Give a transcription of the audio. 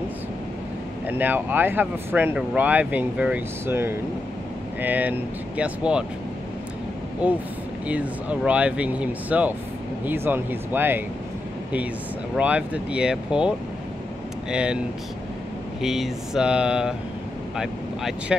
And now I have a friend arriving very soon, and guess what? Ulf is arriving himself. He's on his way. He's arrived at the airport, and he's I checked.